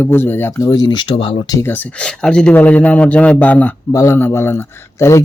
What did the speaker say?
বুঝবে যে আপনার ওই জিনিসটা ভালো, ঠিক আছে। আর যদি বলে যে না আমার জামাই বালা না বালা না, তাহলে।